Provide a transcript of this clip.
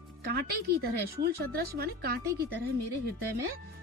कांटे की तरह, शूल सदृश माने कांटे की तरह मेरे हृदय में।